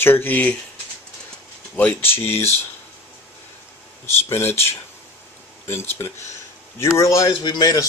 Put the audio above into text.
Turkey, light cheese, spinach, and spinach. You realize we made a